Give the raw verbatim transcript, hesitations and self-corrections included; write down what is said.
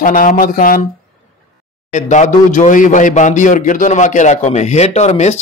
थाना अहमद खान, दादू, जोही, वही बांदी और गिरदोनवा के इलाकों में हिट और मिस।